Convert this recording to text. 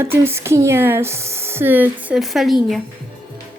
Na tym skinie z Felinie.